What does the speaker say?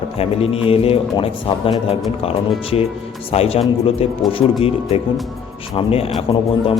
Family নিয়ে এলে অনেক সাবধানে থাকবেন, কারণ হচ্ছে সাইচানগুলোতে প্রচুর ভিড়। দেখুন সামনে এখনও পর্যন্ত।